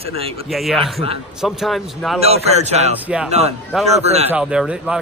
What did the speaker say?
Tonight with the socks on. Sometimes not a lot of common sense. Yeah, none. Not a lot of Fairchild there. A lot of